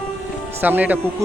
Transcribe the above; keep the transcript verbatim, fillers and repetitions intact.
সামনে এটা পুকুর।